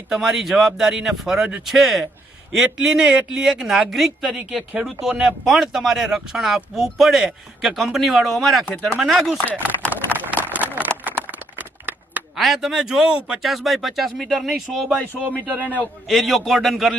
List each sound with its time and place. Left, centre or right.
0.1 s speech: centre
9.5 s speech: right
9.9 s run: right
10.8 s a sound: right
12.4 s speech: centre
15.2 s speech: right
16.0 s speech: centre